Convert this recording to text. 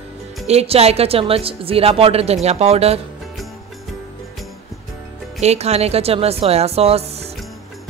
1 चाय का चम्मच ज़ीरा पाउडर, धनिया पाउडर, 1 खाने का चम्मच सोया सॉस।